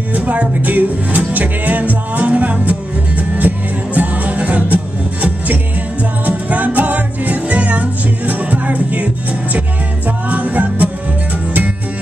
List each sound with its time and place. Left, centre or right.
0.1 s music: right
6.2 s music: right